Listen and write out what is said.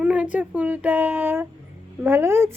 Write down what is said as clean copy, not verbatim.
হয়েছে ফুলটা? ভালো হয়েছে?